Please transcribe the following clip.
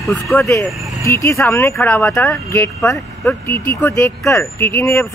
उसको टीटी सामने खड़ा हुआ था गेट पर, तो टीटी को देखकर टीटी ने जब